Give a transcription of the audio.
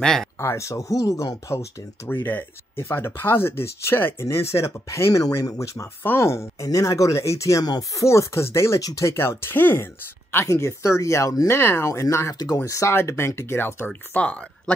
Mad. All right, so Hulu gonna post in 3 days. If I deposit this check and then set up a payment arrangement with my phone, and then I go to the ATM on 4th because they let you take out 10s, I can get 30 out now and not have to go inside the bank to get out 35. Like,